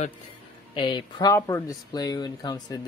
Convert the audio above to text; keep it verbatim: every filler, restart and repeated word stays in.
A proper display when it comes to